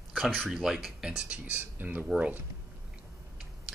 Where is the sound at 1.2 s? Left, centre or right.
Right.